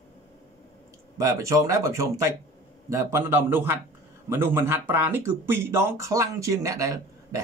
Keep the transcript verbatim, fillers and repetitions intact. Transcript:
បាទប្រឈមដែរប្រឈមបន្តិចតែប៉ុន្តែដល់មនុស្សហាត់មនុស្សមិនហាត់ប្រាណនេះគឺពីរដងខ្លាំងជាងអ្នកដែលដែល។